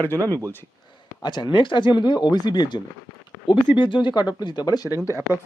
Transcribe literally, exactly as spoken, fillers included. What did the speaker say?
জন্য আমি বলছি। আচ্ছা, নেক্সট আছে আমি ওবিসি বি এর জন্য। ওবিসি বি এর জন্য যে কাট অফটা যেতে পারে, সেটা কিন্তু অ্যাপ্রক্স।